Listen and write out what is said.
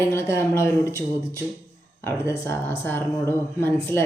കാര്യങ്ങളൊക്കെ നമ്മളവരോട് ചോദിച്ചു. അവിടുത്തെ സാറിനോട് മനസ്സിലാക്കി.